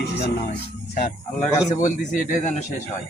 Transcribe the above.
জন্য হয় স্যার। আল্লাহর কাছে বলতেছি এটাই যেন শেষ হয়।